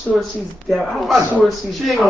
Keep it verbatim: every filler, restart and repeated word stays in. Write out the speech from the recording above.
Sure she's dead. I'm I know. sure she's She ain't gonna.